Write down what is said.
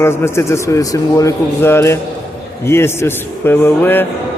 Розмістити свою символіку в залі. Є ось ПВВ.